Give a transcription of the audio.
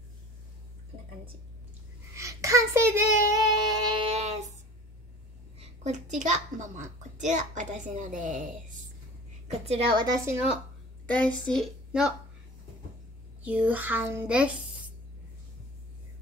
こんな感じ。完成です。こっちがママ、こっちが私のです。こちら私の夕飯です。